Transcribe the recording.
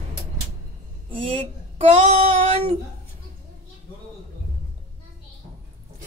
ये कौन?